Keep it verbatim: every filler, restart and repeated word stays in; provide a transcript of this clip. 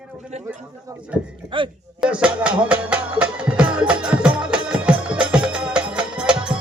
সারা হবে না।